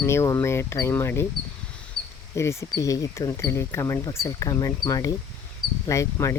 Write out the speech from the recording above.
ನೀವು ಒಮ್ಮೆ ಟ್ರೈ ಮಾಡಿ. ಈ ರೆಸಿಪಿ ಹೇಗಿತ್ತು ಅಂತೇಳಿ ಕಮೆಂಟ್ ಬಾಕ್ಸಲ್ಲಿ ಕಮೆಂಟ್ ಮಾಡಿ, ಲೈಕ್ ಮಾಡಿ.